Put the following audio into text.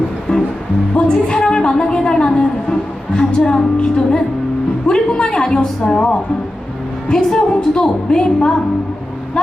멋진 사람을 만나게 해달라는 간절한 기도는 우리뿐만이 아니었어요. 백설공주도 매일 밤.